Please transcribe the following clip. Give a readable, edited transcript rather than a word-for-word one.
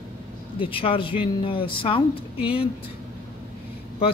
The charging sound, and but.